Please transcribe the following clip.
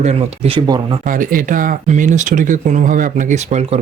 মতো, বেশি বড় না। আর এটা মেইন স্টোরিকে কোনোভাবে আপনাকে স্পয়েল করবে।